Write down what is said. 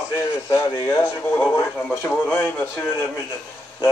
Merci, ça, les gars. Merci, Baudouin. Merci, Baudouin. Merci.